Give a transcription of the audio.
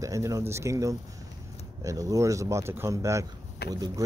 The ending of this kingdom, and the Lord is about to come back with the great.